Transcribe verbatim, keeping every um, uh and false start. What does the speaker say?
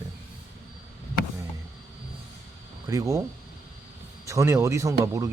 네. 그리고 전에 어디선가 모르게.